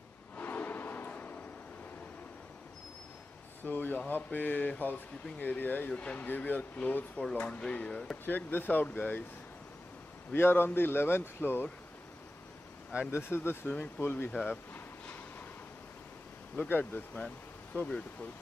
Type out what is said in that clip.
So यहाँ पे housekeeping area है, you can give your clothes for laundry here. Check this out guys, we are on the 11th floor and this is the swimming pool we have. Look at this man, so beautiful.